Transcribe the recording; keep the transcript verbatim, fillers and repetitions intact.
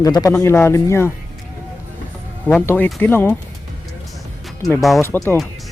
Ganda pa ng ilalim niya. one two eighty lang oh. May bawas pa to.